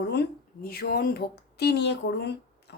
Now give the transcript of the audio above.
করুন, ভীষণ ভক্তি নিয়ে করুন।